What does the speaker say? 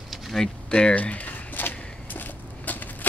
Right there.